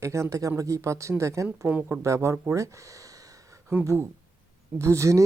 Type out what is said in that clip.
এখান থেকে আমরা কি পাচ্ছি দেখেন, প্রোমো কোড ব্যবহার করে বুঝে নিন।